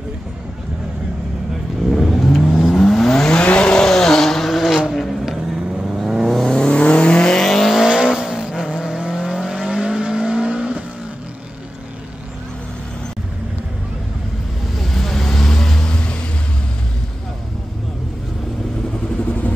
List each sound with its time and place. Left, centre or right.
1.9 s vehicle: centre
6.5 s vehicle: centre
7.8 s vehicle: centre
14.8 s vehicle: centre